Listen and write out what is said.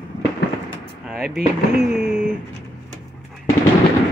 Hi, baby.